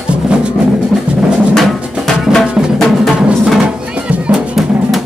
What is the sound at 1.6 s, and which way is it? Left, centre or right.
Drum, centre.